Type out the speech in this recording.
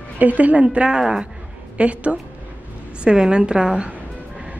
Esta es la entrada. Esto se ve en la entrada.